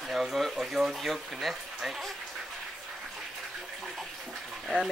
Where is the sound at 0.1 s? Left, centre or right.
Centre.